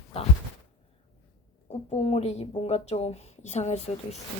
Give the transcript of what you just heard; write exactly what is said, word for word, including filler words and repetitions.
꽃봉오리 뭔가 좀 이상할 수도 있습니다.